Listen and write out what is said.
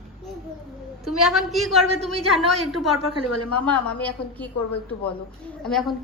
তুমি এখন কি করবে তুমি জানো? একটু পরপর খালি বলে মামা আমি এখন কি করবো একটু বলো, আমি এখন।